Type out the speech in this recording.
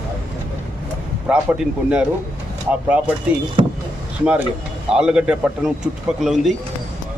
ప్రాపర్టీని కొన్నారు. ఆ ప్రాపర్టీ సుమారుగా ఆళ్ళగడ్డ పట్టణం చుట్టుపక్కల ఉంది.